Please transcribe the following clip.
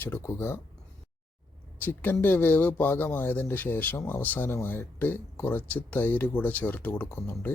എടുക്കുക. ചിക്കന്റെ വേവ് പാകമായതിന് ശേഷം അവസാനമായിട്ട് കുറച്ച് തൈര് കൂടെ ചേർത്ത് കൊടുക്കുന്നുണ്ട്.